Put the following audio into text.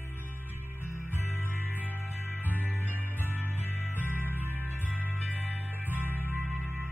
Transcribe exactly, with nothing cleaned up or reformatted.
(no speech)